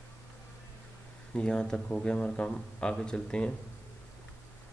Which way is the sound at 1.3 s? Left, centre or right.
Centre.